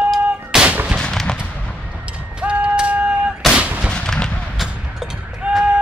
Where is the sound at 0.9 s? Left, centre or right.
Centre.